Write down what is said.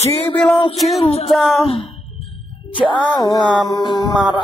Dibilang cinta, jangan marah.